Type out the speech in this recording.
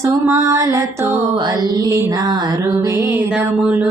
సుమాలతో అల్లినారు వేదములు.